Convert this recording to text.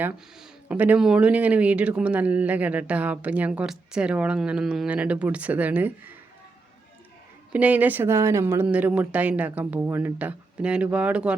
അപ്പം എന്റെ മോളൂനിങ്ങനെ വീഡിയോ എടുക്കുമ്പോൾ നല്ല കേട്ടാ. അപ്പം ഞാൻ കുറച്ച് നേരമോളം അങ്ങനെ ഇങ്ങനെ പിടിച്ചതാണ്. പിന്നെ അതിന്റെ ശേഷം നമ്മളിന്നൊരു മിഠായി ഉണ്ടാക്കാൻ പോവുകയാണ് കേട്ടോ. പിന്നെ ഒരുപാട്.